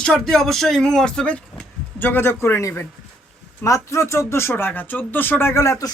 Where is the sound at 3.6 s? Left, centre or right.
Left.